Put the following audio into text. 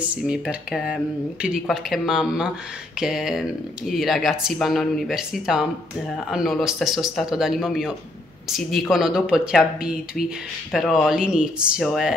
Perché più di qualche mamma che i ragazzi vanno all'università hanno lo stesso stato d'animo mio, si dicono dopo ti abitui, però l'inizio è